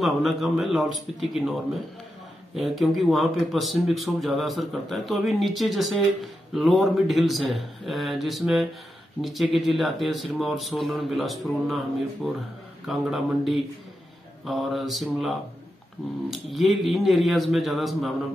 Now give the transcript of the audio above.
संभावना कम है लाहौल स्पीति किन्नौर में, क्योंकि वहां पे पश्चिम विक्षोभ ज्यादा असर करता है। तो अभी नीचे जैसे lower mid hills हैं, जिसमें नीचे के जिले आते हैं सिरमौर, सोलन, बिलासपुर, ऊना, हमीरपुर, कांगड़ा, मंडी और शिमला, ये इन एरियाज में ज्यादा संभावना।